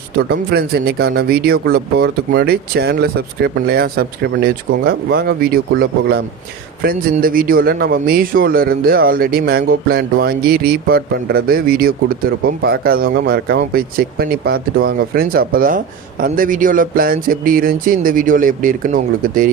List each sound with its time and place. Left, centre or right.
0.2 s speech: right